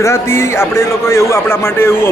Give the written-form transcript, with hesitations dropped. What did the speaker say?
ગુજરાતી આપણે લોકો એવું આપણા માટે એવું.